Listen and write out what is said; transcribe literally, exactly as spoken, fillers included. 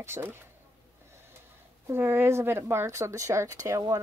Actually, there is a bit of marks on the shark tail one.